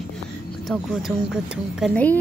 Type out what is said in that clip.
Kuthung kuthung kuthung kanei.